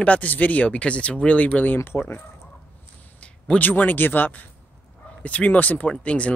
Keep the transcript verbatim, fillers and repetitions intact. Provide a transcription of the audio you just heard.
About this video because it's really, really important. Would you want to give up? The three most important things in